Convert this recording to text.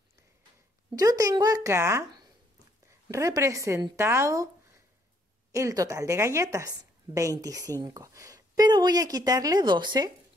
Yo tengo acá representado el total de galletas, 25. Pero voy a quitarle 12.